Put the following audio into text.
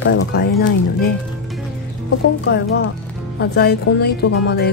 ぱいは買えないので、今回は、在庫の糸がまだ。